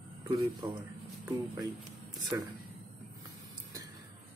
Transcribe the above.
To the power 2 by 7.